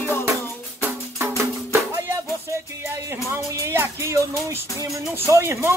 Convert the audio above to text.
Violão. Aí é você que é irmão e aqui eu não estimo, não sou irmão.